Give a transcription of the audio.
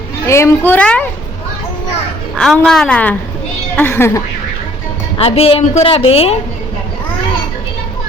ఏం కూర? అవునా అభి, ఏం కూర అభి?